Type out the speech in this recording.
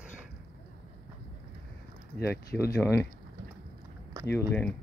E aqui o Johnny e o Lenny.